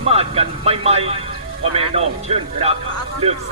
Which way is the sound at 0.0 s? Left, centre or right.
Centre.